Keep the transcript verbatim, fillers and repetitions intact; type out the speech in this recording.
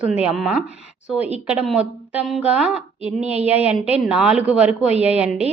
అమ్మ. సో ఇక్కడ మొత్తంగా ఎన్ని అయ్యాయంటే నాలుగు వరకు అయ్యాయండి.